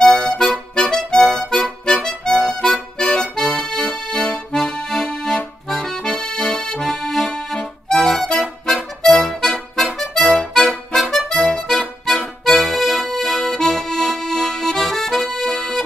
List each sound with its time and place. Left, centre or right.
0.0 s music: centre
5.7 s accordion: centre
8.3 s music: centre
9.0 s accordion: centre
10.5 s music: centre
12.8 s accordion: centre